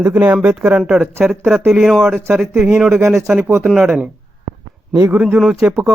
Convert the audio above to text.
అందుకనే అంబేద్కర్ అంటాడు, చరిత్ర తెలియని వాడు చరిత్రహీనుడుగానే చనిపోతున్నాడని. నీ గురించి నువ్వు చెప్పుకో.